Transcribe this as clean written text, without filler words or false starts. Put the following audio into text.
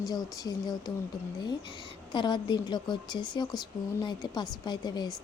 Change అవుతూ ఉంటుంది. తర్వాత దీంట్లోకి వచ్చేసి ఒక స్పూన్ అయితే పసుపు అయితే వేస్తాను.